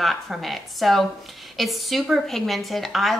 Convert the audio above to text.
Got from it. So it's super pigmented. I